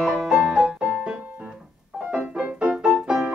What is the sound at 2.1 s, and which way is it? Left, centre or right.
Music, centre.